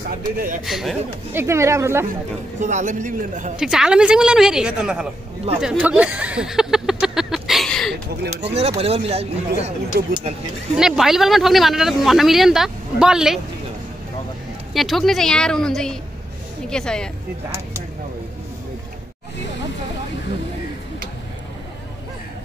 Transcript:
एकदमै राम्रो। ल ठिक छ, हाल्न मिल्छ मिल्दैन फेरि? ठोक्ने र भलिबल मिलायो। नै भलिबलमा ठोक्ने भनेर भन्न मिल्यो नि त बलले। यहाँ ठोक्ने चाहिँ यहाँ आएर हुनुहुन्छ कि के छ यहाँ?